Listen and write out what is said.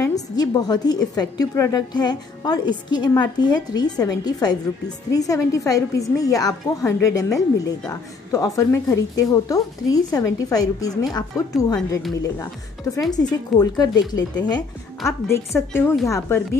Friends, ये बहुत ही effective product है और इसकी MRP है 375 रुपीज़। 375 रुपीज़ में ये आपको 100 ml मिलेगा। तो ऑफ़र में ख़रीदते हो तो 375 रुपीज़ में आपको 200 मिलेगा। तो फ्रेंड्स, इसे खोल कर देख लेते हैं। आप देख सकते हो यहाँ पर भी।